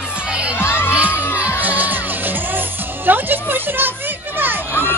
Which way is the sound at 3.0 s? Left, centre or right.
Right.